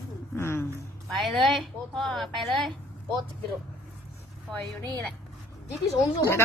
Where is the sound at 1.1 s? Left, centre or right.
Centre.